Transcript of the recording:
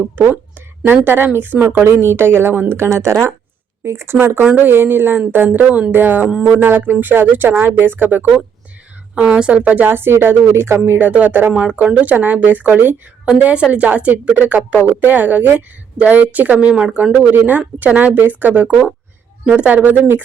ಉಪ್ಪು. ನಂತರ ಮಿಕ್ಸ್ ಮಾಡ್ಕೊಳ್ಳಿ ನೀಟಾಗೆಲ್ಲ ಹೊಂದ್ಕೊಳೋ ಥರ. ಮಿಕ್ಸ್ ಮಾಡಿಕೊಂಡು ಏನಿಲ್ಲ ಅಂತಂದರೆ ಒಂದು 3-4 ನಿಮಿಷ ಅದು ಚೆನ್ನಾಗಿ ಬೇಯಿಸ್ಕೋಬೇಕು. ಸ್ವಲ್ಪ ಜಾಸ್ತಿ ಇಡೋದು, ಉರಿ ಕಮ್ಮಿ ಇಡೋದು, ಆ ಥರ ಮಾಡಿಕೊಂಡು ಚೆನ್ನಾಗಿ ಬೇಯಿಸ್ಕೊಳ್ಳಿ. ಒಂದೇ ಸಲ ಜಾಸ್ತಿ ಇಟ್ಬಿಟ್ರೆ ಕಪ್ಪಾಗುತ್ತೆ. ಹಾಗಾಗಿ ಹೆಚ್ಚು ಕಮ್ಮಿ ಮಾಡಿಕೊಂಡು ಉರಿನ ಚೆನ್ನಾಗಿ ಬೇಯಿಸ್ಕೋಬೇಕು. ನೋಡ್ತಾ ಇರ್ಬೋದು, ಮಿಕ್ಸ್.